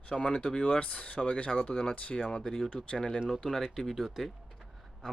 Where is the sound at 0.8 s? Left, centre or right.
Left; by 2.6 s centre.